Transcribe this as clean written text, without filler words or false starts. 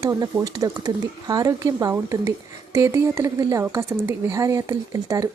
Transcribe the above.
ఉన్న పోస్టు దక్కుతుంది. ఆరోగ్యం బాగుంటుంది. తీర్థయాత్రలకు వెళ్ళే అవకాశం ఉంది. విహారయాత్రలు వెళ్తారు.